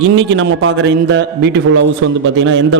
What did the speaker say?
இன்றைக்கி நம்ம பார்க்குற இந்த பியூட்டிஃபுல் ஹவுஸ் வந்து பார்த்திங்கன்னா எந்த